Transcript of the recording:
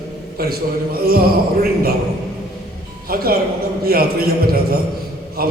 പരിശോധന അത് അവിടെ ഉണ്ടാവണം. ആ കാരണം കൊണ്ട് നമുക്ക് യാത്ര ചെയ്യാൻ പറ്റാത്ത.